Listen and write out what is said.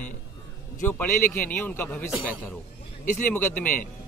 जो पढ़े लिखे नहीं है उनका भविष्य बेहतर हो, इसलिए मुकदमे।